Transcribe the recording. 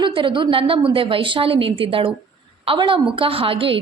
ತೆರೆದು ನನ್ನ ಮುಂದೆ ವೈಶಾಲಿ ನಿಂತಿದ್ದಳು. ಅವಳ ಮುಖ ಹಾಗೇ.